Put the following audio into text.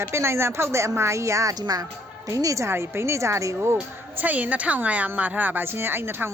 ပင်တိုင်ဆန်ဖောက်တဲ့အမာကြီးကဒီမှာဘိန်းနေကြတွေကိုချက်ရင်2500မှာထားတာပါရှင်။အဲ့